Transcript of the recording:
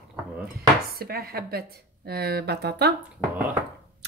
7 حبات بطاطا.